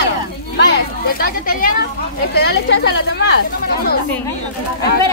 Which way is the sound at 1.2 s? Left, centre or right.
Left.